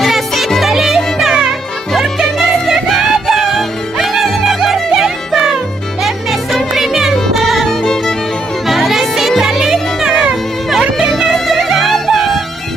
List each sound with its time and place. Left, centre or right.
0.0 s music: centre
2.7 s music: centre
9.6 s music: right
11.2 s music: centre